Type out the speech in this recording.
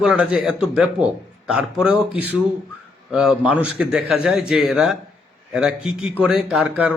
যে এত ব্যাপক, তারপরেও কিছু মানুষকে দেখা যায় যে এরা কি কি করে, কার কার।